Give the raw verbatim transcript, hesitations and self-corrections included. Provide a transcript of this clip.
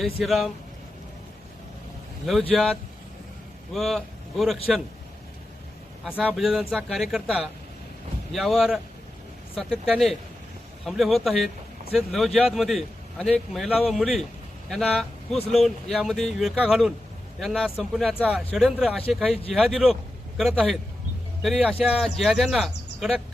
जय श्रीराम. लव जिहाद व गोरक्षण असा बजरंगदलचा कार्यकर्ता यावर सातत्याने हमले होत आहेत. तसेच लव जिहादमध्ये अनेक महिला व मुली यांना फूस लावून, यामध्ये विळखा घालून यांना संपवण्याचा षडयंत्र असे काही जिहादी लोक करत आहेत. तरी अशा जिहाद्यांना कडक.